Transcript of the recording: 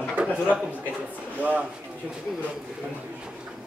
Дураком захотелось. Да. Причем таким дураком.